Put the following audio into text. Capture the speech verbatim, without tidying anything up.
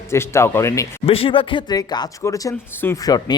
চেষ্টাও করেননি। বেশিরভাগ ক্ষেত্রে কাজ করেছেন সুইপ শট নিয়ে।